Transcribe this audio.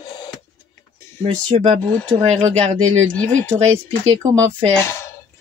Monsieur Babou t'aurait regardé le livre, il t'aurait expliqué comment faire.